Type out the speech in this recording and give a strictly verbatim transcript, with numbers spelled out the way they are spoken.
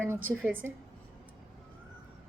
নিচ্ছি ফেসে।